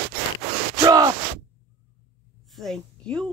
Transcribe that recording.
Drop! Thank you.